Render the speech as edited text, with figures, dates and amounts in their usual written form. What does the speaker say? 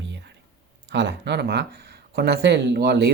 ရတယ်ဟုတ်လားနော်ဒီမှာ80ဟော